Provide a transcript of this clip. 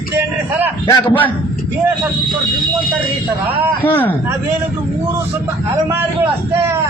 ಏನ್ರಿ ಸರ? ಯಾಕಪ್ಪ? ದೇಶ ಸುತ್ತೋರು ನಿಮ್ಮಂತಾರ್ರಿ ಸರ. ನಾವೇನಿದ್ರು ಊರು ಸ್ವಲ್ಪ ಅಲಮಾರಿಗಳು ಅಷ್ಟೇ.